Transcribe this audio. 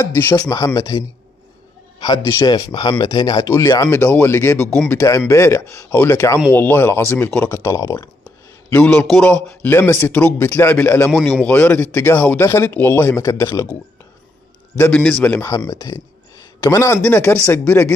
حد شاف محمد هاني؟ حد شاف محمد هاني؟ هتقول لي يا عم ده هو اللي جايب الجون بتاع امبارح. هقول لك يا عم والله العظيم الكرة كانت طالعه بره، لولا الكرة لمست ركبة لاعب الألمونيوم وغيرت اتجاهها ودخلت، والله ما كانت داخله جون. ده بالنسبة لمحمد هاني. كمان عندنا كارثة كبيرة جدا.